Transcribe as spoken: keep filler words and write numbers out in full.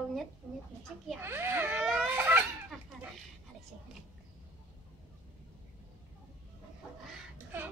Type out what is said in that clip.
Nhất nhất chiếc kẹo.